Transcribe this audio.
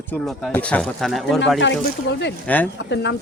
প্রচুর লতা, মিথ্যা কথা না। ওর বাড়িতে একটু বলবেন? হ্যাঁ। আপনার নাম?